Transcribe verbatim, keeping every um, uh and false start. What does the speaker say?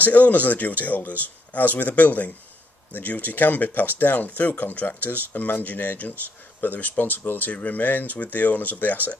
Asset owners are the duty holders, as with a building. The duty can be passed down through contractors and managing agents, but the responsibility remains with the owners of the asset.